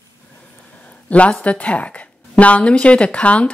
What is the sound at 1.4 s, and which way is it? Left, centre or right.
Speech, left.